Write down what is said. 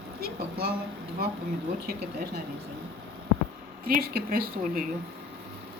І поклала два помідорчики, теж нарізані. Трішки присолюю.